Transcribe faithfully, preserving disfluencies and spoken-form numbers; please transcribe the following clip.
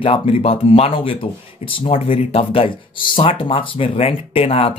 आप मेरी बात मानोगे तो it's not very tough guys. साठ मार्क्स में रैंक टेन आया था।